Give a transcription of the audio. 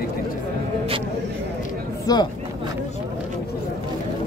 Ikkinchisi.